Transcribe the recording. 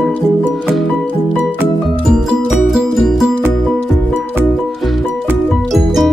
(no speech)